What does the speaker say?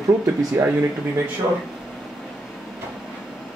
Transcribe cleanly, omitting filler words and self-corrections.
Improve the PCI, you need to be make sure.